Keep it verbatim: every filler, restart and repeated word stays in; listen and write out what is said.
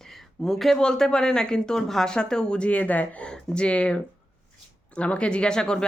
মুখে বলতে পারে না, কিন্তু ওর ভাষাতেও বুঝিয়ে দেয় যে আমাকে জিজ্ঞাসা করবে।